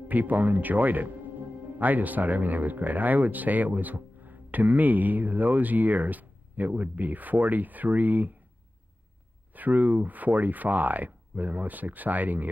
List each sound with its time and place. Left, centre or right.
0.1 s speech: right
9.5 s speech: right